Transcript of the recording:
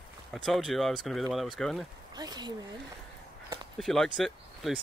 I told you I was going to be the one that was going there. I came in. If you liked it, please.